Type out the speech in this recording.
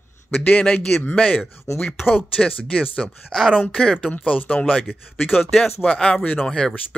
But then they get mad when we protest against them. I don't care if them folks don't like it, because that's why I really don't have respect.